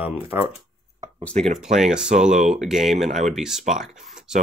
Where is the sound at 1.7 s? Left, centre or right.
Centre.